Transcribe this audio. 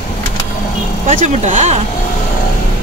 ಪಾಚಮುಟ್ಟ.